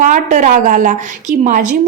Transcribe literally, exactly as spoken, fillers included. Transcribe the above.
राग आला की माझी.